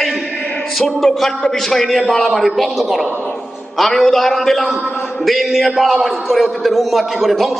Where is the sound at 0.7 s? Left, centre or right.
Centre.